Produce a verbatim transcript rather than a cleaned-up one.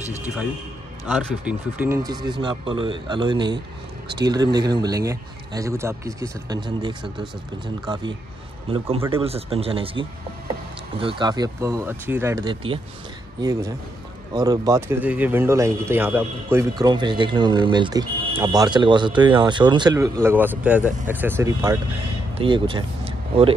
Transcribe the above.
Sixty five R fifteen fifteen inches की इसमें आपको अलॉय नहीं, स्टील रिम देखने को मिलेंगे। ऐसे कुछ आपकी इसकी सस्पेंशन देख सकते हो। सस्पेंशन काफ़ी मतलब कंफर्टेबल सस्पेंशन है इसकी, जो काफ़ी आपको अच्छी राइड देती है। ये कुछ है। और बात करते हैं कि विंडो लाइन की, तो यहाँ पे आपको कोई भी क्रोम फिनिश देखने को नहीं मिलती। आप बाहर से लगवा सकते हो, यहाँ शोरूम से लगवा सकते हो as accessory part. तो ये कुछ है। और।